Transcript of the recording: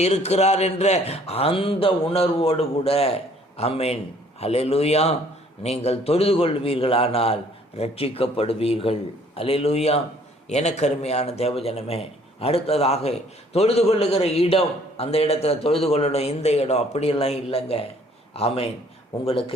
இருக்கிறார் என்ற அந்த உணர்வோடு கூட, ஆமென், அல்லேலூயா, நீங்கள் தொழுது கொள்வீர்களானால் ரட்சிக்கப்படுவீர்கள். அல்லேலூயா. எனக்கு அருமையான தேவஜனமே, அடுத்ததாக தொழுது கொள்ளுகிற இடம், அந்த இடத்துல தொழுது கொள்ளணும், இந்த இடம் அப்படியெல்லாம் இல்லைங்க. ஆமென். உங்களுக்கு.